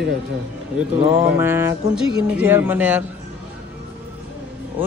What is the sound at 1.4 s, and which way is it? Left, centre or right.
Speech, centre.